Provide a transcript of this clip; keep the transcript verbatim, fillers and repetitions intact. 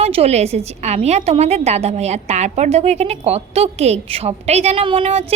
চলে এসেছি আমি আর তোমাদের দাদা ভাই। আর তারপর দেখো এখানে কত কেক, সবটাই যেন মনে হচ্ছে।